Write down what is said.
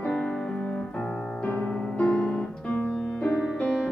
(no speech)